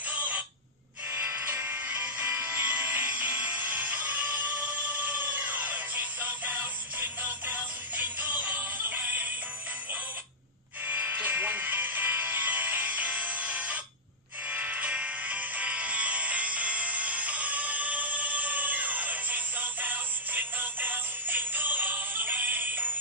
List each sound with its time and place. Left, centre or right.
0.1 s a sound: right
1.1 s music: right
10.9 s music: right